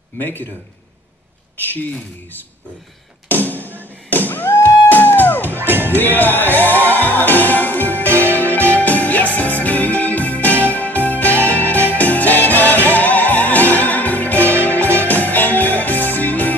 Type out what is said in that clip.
Make it a cheeseburger. Here I am. Yes, it's me. Take my hand and you'll see.